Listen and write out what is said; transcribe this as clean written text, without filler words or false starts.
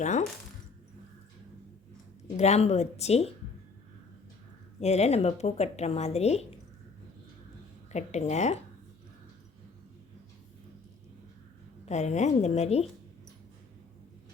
கிராம்பு வச்சு இதில் நம்ம பூ கட்டுற மாதிரி கட்டுங்க. பாருங்கள், இந்த மாதிரி.